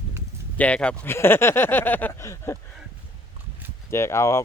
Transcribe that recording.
แจกครับ แจกเอาครับ